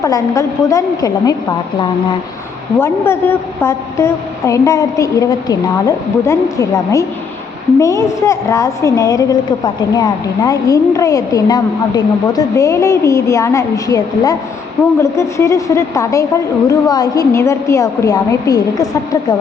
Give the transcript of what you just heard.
பலன்கள் புதன்கிழமை பார்க்கலாங்க. 9/10/2024 புதன்கிழமை மேச ராசி நேயர்களுக்கு பார்த்தீங்க அப்படின்னா இன்றைய தினம் அப்படிங்கும்போது வேலை ரீதியான விஷயத்தில் உங்களுக்கு சிறு சிறு தடைகள் உருவாகி நிவர்த்தியாகக்கூடிய அமைப்பு இருக்குது. சற்று.